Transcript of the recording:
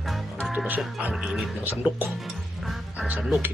Ito na siya. Ang init ng sandok. Ang sandok.